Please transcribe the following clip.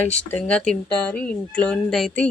ఇష్టంగా తింటారు. ఇంట్లోనిదైతే.